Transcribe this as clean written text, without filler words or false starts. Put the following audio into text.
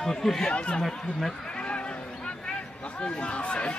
Good match, good match. Luckily we didn't half.